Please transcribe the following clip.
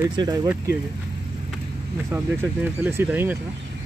से डाइवर्ट किया गया। जैसा आप देख सकते हैं पहले सीधा ही में था।